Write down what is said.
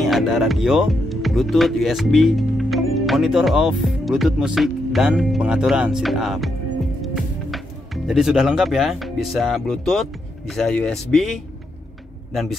Ada radio, Bluetooth, USB, monitor off, Bluetooth musik, dan pengaturan sit up. Jadi sudah lengkap ya, bisa Bluetooth, bisa USB, dan bisa.